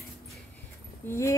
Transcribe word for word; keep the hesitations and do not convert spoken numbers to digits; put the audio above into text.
ये।